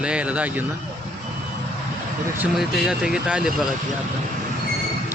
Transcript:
यायला दाजींना. रिक्षामध्ये ते येता येत आले बघा की आता.